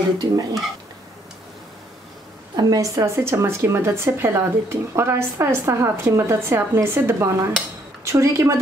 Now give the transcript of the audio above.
देती हूँ मैं। अब मैं इस तरह से चम्मच की मदद से फैला देती हूँ और आहिस्ता आहिस्ता हाथ की मदद से आपने इसे दबाना है। छुरी की मदद।